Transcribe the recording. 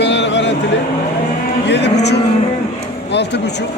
Garantili. 7,5, 6,5.